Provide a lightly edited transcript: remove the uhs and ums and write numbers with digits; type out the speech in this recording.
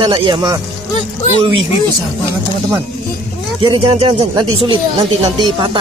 Sana iya, ma. Wih, wih, besar banget teman-teman. Biarin, jangan, jangan, jangan. Nanti sulit, nanti patah.